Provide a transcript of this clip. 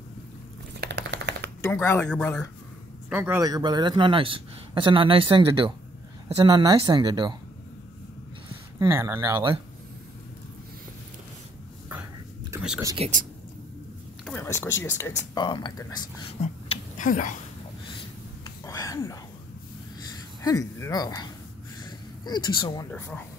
Don't growl at your brother. Don't growl at your brother. That's not nice. That's a not nice thing to do. That's a not nice thing to do. Nana Nelly. Come here, squishy cakes. Come here, my squishiest cakes. Oh my goodness. Oh, hello. Oh, hello. Hello. Ain't he so wonderful?